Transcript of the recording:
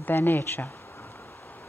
Their nature.